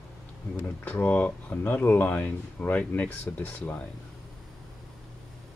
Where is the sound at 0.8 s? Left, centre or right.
Centre.